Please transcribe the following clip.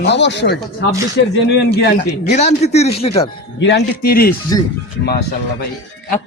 অবশ্যই। 26-এর genuine guarantee. Guarantee 30 litre. Guarantee 30। জি। মাশাআল্লাহ ভাই।